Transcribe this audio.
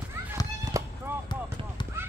Cross, cross, cross.